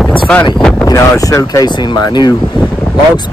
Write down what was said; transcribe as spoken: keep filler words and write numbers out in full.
It's funny, you know, I was showcasing my new log.